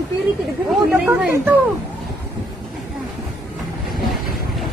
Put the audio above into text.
Piri kay daghan. Oh, daghan ito.